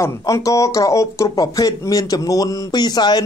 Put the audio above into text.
ន អង្ករក្រអូបគ្រប់ប្រភេទមានចំនួន